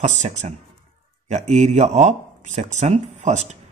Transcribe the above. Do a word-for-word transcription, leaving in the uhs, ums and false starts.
First section या area of section first.